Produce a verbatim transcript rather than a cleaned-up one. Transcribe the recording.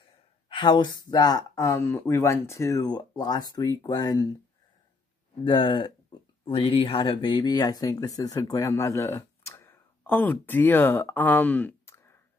House that um we went to last week when the lady had a baby. I think this is her grandmother. Oh dear. Um.